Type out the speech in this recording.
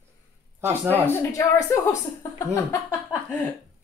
That's nice. And a jar of sauce.